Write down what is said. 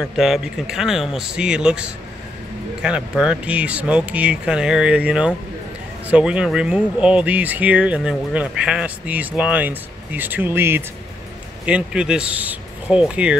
Up. You can kind of almost see it looks kind of burnty, smoky kind of area, you know. So we're going to remove all these here, and then we're going to pass these lines, these two leads, in through this hole here.